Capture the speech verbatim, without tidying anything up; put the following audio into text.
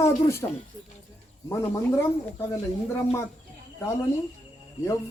అదృష్టం. మనమందరం ఒకవేళ ఇందిరమ్మ కాలనీ.